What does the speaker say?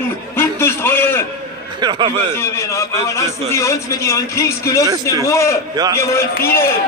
Bündnistreue über Syrien ab. Aber lassen Sie uns mit Ihren Kriegsgelüsten in Ruhe. Ja. Wir wollen Frieden.